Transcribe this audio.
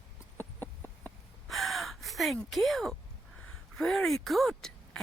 Thank you. Very good.